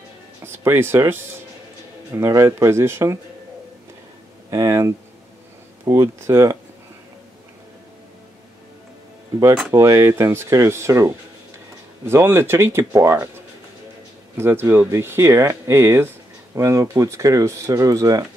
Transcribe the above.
Spacers in the right position and put back plate and screws through. The only tricky part that will be here is when we put screws through the